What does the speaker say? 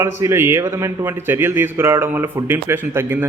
పాలసీలో ఏ విధమైనటువంటి చర్యలు తీసుకురావడం వల్ల ఫుడ్ ఇన్ఫ్లేషన్ తగ్గిందని.